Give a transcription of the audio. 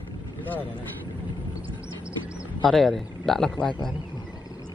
អរេអរេដាក់នៅក្បែរក្បែរនេះ។